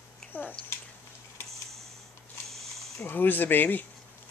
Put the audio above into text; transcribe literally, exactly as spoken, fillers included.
Who's the baby?